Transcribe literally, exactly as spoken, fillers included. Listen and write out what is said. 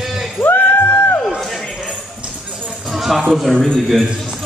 Tacos are really good.